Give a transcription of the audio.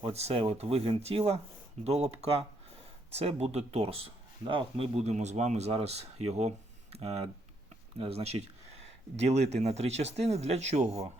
Оце от вигин тіла до лобка, це буде торс. Да, от ми будемо з вами зараз його значить, ділити на три частини. Для чого?